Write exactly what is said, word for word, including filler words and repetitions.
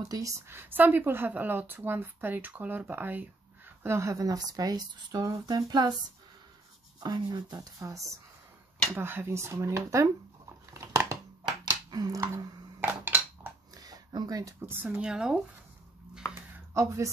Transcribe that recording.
These. Some people have a lot, one per each color, but I, I don't have enough space to store of them. Plus, I'm not that fast about having so many of them. No. I'm going to put some yellow. Obviously.